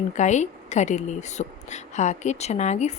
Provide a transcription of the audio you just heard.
ಕಾಯಿ, ಕರಿ ಲೀವ್ಸು ಹಾಕಿ ಚೆನ್ನಾಗಿ.